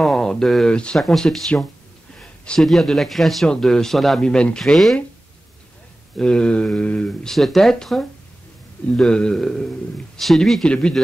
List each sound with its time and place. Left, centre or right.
0.0 s speech: centre
0.7 s mantra: centre
0.9 s a man's voice: centre
2.1 s a sound: centre
2.6 s a man's voice: centre
3.4 s mantra: centre
4.3 s mantra: centre
6.1 s mantra: centre
7.2 s a man's voice: centre
8.9 s mantra: centre
10.1 s a man's voice: centre
10.7 s mantra: centre